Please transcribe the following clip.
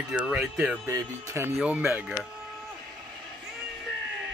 Right there, baby. Kenny Omega.